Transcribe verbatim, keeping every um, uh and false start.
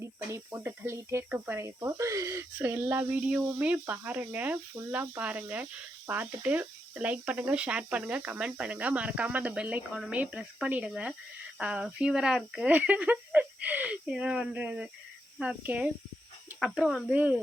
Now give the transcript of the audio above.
Edit பண்ணி போட்டு தள்ளிகிட்டே இருக்க போகிறேன் இப்போது. ஸோ எல்லா வீடியோவுமே பாருங்கள், ஃபுல்லாக பாருங்கள். பார்த்துட்டு லைக் பண்ணுங்கள், ஷேர் பண்ணுங்கள், கமெண்ட் பண்ணுங்கள். மறக்காமல் அந்த பெல் ஐக்கானுமே ப்ரெஸ் பண்ணிவிடுங்க. ஃபீவராக இருக்குது, என்ன பண்ணுறது? ஓகே, அப்புறம் வந்து.